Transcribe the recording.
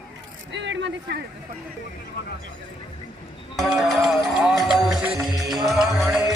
प्रीवेडमध्ये छान येतो.